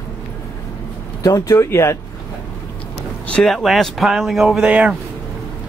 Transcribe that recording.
Don't do it yet. See that last piling over there?